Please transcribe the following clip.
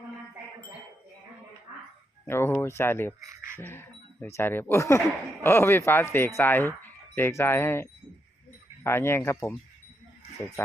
โอ้โหชายเหลือบ ดูชายเหลือบ โอ้พี่ฟ้าเสกทรายเสกทรายให้ ปลาแย่งครับผม เสกทราย